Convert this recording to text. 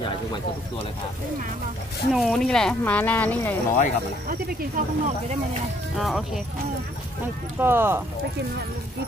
ใหญ่ตัวใหม่ตัวทุกตัวเลยครับ หนูนี่แหละหมานานี่เลย 100ครับ เอาจะไปกินข้าวข้างนอกจะได้ไหมเนี่ย อ๋อโอเค มันก็ ไปกิน